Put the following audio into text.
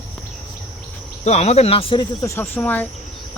তো আমাদের নার্সারিতে তো সবসময়